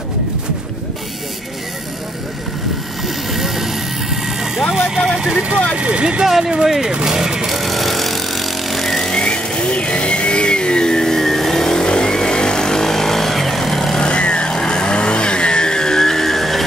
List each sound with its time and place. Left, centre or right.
3.3 s vehicle: centre
5.8 s speech: right
6.2 s speech: centre
7.1 s vehicle: centre
7.4 s vehicle: centre
9.1 s vehicle: left; by 13.9 s centre
13.9 s vehicle: left; by 16.6 s centre